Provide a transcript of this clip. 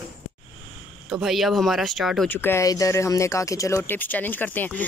तो भाई अब हमारा स्टार्ट हो चुका है। इधर हमने कहा कि चलो टिप्स चैलेंज करते हैं।